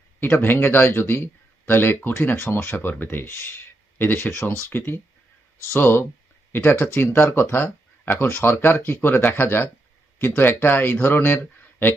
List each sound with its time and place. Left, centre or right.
0.2 s speech: left
2.6 s speech: left
5.6 s speech: left